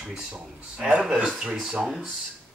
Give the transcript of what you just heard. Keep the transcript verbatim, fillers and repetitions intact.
Three songs. Out of those three songs,